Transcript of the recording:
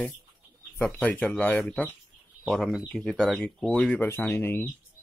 सब सही चल रहा है अभी तक और हमें किसी तरह की कोई भी परेशानी नहीं है।